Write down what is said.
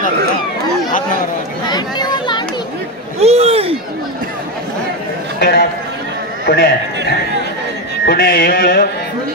Pune Pune 7.